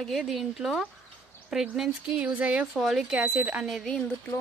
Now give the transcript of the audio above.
అలాగే దీంట్లో ప్రెగ్నెన్సీకి యూజ్ అయ్యే ఫాలిక్ యాసిడ్ అనేది ఇందులో.